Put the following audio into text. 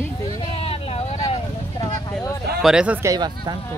Sí. A la hora de los trabajadores. Por eso es que hay bastante.